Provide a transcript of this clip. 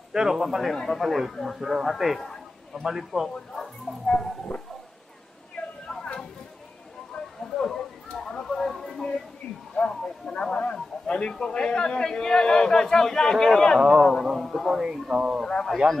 Pero pamalit, pamalit. Ito na sila. Ate, pamalit po. Alin po kaya niyo? Boss Moises. Sir, oh, good morning. Oh, ayan.